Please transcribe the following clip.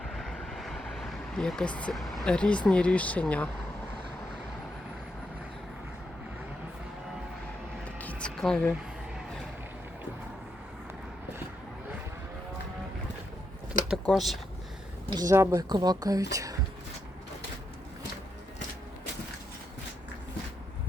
Якось різні рішення. Такі цікаві. Тут також жаби квакають.